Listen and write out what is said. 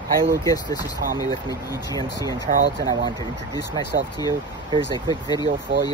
Hi Lucas, this is Tommy with McGee GMC in Charlton. I want to introduce myself to you. Here's a quick video for you.